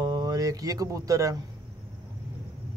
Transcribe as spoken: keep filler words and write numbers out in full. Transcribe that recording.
और एक ये कबूतर है।